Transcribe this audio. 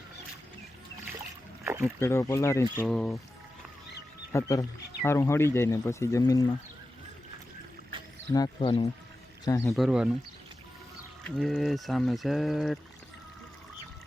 ઉકેડો પલાળી તો ખાતર સારું હળી જાય ને પછી જમીનમાં નાખવાનું, ચાહે ભરવાનું. એ સામે છે.